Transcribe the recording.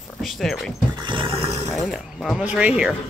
First, there we go. I know. Mama's right here.